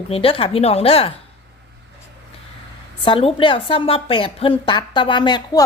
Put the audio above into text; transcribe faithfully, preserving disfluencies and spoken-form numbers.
นี่เด้อค่ะพี่น้องเด้อ สรุปแล้วซ้ำว่าแปดเพิ่นตัดแต่ว่าแม่ครัว